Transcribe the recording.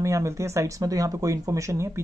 यहाँ मिलती है। साइड्स में तो यहाँ पे कोई इन्फॉर्मेशन नहीं है।